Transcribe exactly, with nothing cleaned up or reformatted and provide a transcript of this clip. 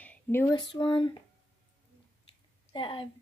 Newest one that I've